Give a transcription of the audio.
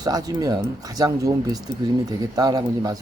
쏴주면 가장 좋은 베스트 그림이 되겠다라고 이제 말씀.